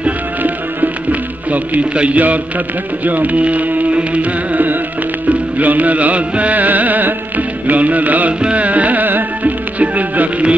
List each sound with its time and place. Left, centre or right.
1.5 s speech: right
5.3 s music: right